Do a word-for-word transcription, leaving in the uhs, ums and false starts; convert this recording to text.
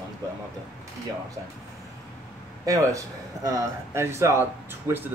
But I'm gonna have to, you know what I'm saying. Anyways, uh, as you saw, I twisted.